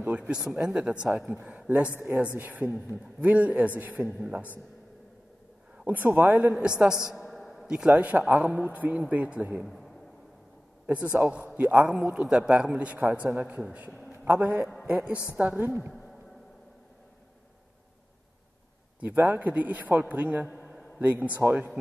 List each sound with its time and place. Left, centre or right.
0.2 s a man's voice: centre
5.9 s speech: right
6.6 s a sound: centre
7.6 s a man's voice: centre
7.9 s a man's voice: right
10.9 s a man's voice: right
14.2 s a man's voice: right
18.9 s a man's voice: right
21.4 s speech: right